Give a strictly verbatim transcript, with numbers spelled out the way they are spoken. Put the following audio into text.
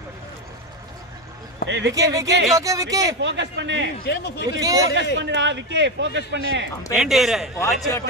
ஏய் Vicky, Vicky, it's okay, Vicky. Focus பண்ணு. Vicky. Focus பண்ணுடா விக்கி, ஃபோக்கஸ் பண்ணு. ஏன்டி? Watch your.